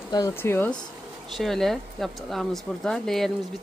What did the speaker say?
Dağıtıyoruz. Şöyle yaptıklarımız burada. Leğenimiz.